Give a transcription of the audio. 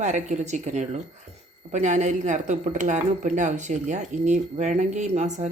1/2 kilo ചിക്കനേ ഉള്ളൂ. അപ്പോൾ ഞാനതിൽ നേരത്തെ ഉപ്പിട്ടുള്ള കാരണം ഉപ്പിന്റെ ആവശ്യമില്ല. ഇനി വേണമെങ്കിൽ മസാല.